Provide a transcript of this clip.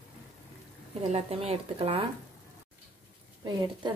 இது எல்லாத்தையுமே எடுத்துக்கலாம். இப்போ எடுத்த